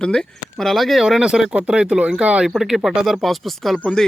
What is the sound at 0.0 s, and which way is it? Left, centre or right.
Speech, centre.